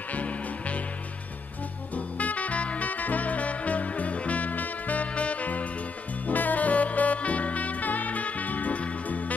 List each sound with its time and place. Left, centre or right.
0.1 s music: left
2.0 s music: left